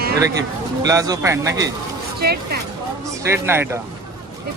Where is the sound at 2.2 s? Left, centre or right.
Right.